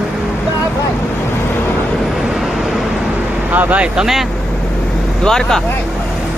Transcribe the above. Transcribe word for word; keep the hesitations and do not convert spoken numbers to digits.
હા ભાઈ, તમે દ્વારકા?